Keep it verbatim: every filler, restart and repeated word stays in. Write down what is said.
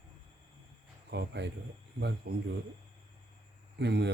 ขออภัยด้วย บ้านผมอยู่ ในเมือง